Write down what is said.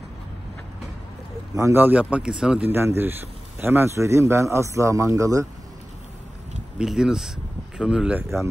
Mangal yapmak insanı dinlendirir. Hemen söyleyeyim, ben asla mangalı bildiğiniz kömürle yani.